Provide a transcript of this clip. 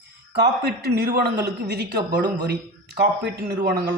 காப்பீட்டு நிறுவனங்களுக்கு விதிக்கப்படும் வரி. காப்பீட்டு நிறுவனங்கள்.